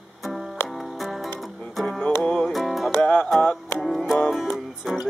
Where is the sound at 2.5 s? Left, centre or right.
Centre.